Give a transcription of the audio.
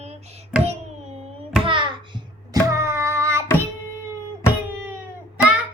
धिन धा धा धिन धिन ता.